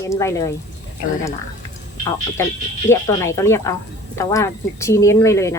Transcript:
น้นไว้เลย เออนั่นแหละเอาจะเรียกตัวไหนก็เรียกเอา แต่ว่าชี้เน้นไว้เลยนะ